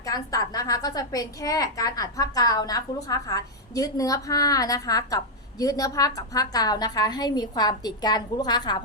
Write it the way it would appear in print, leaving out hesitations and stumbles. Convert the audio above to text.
การตัดนะคะก็จะเป็นแค่การอัดผ้ากาวนะคุณลูกค้าคะยึดเนื้อผ้านะคะกับยึดเนื้อผ้ากับผ้ากาวนะคะ ให้มีความติดกันคุณลูกค้าขา